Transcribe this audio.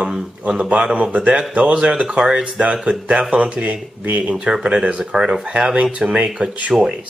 On the bottom of the deck, those are the cards that could definitely be interpreted as a card of having to make a choice.